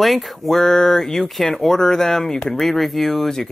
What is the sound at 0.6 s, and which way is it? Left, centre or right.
Speech, centre.